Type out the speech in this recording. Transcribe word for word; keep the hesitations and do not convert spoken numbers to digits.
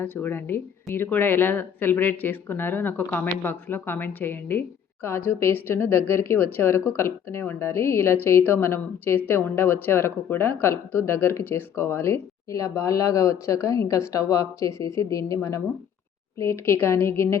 చూడండి. మీరు కూడా ఎలా సెలబ్రేట్ చేసుకున్నారో నాకు కామెంట్ బాక్స్లో కామెంట్ చేయండి. కాజు పేస్టును దగ్గరికి వచ్చే వరకు కలుపుతూనే ఉండాలి. ఇలా చేయితో మనం చేస్తే ఉండ వచ్చే వరకు కూడా కలుపుతూ దగ్గరికి చేసుకోవాలి. ఇలా బాల్ లాగా వచ్చాక ఇంకా స్టవ్ ఆఫ్ చేసేసి దీన్ని మనము ప్లేట్కి కానీ గిన్నె.